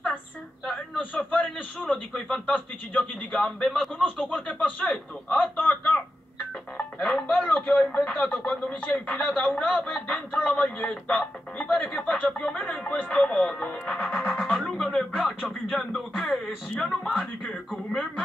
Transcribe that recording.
Passo. Non so fare nessuno di quei fantastici giochi di gambe, ma conosco qualche passetto. Attacca! È un ballo che ho inventato quando mi si è infilata un'ape dentro la maglietta. Mi pare che faccia più o meno in questo modo. Allunga le braccia fingendo che siano maniche come me.